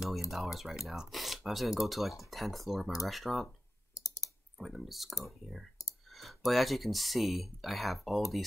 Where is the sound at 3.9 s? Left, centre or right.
Left.